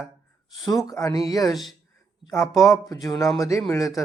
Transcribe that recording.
सुख आणि यश आपोआप जीवनामध्ये मिळत.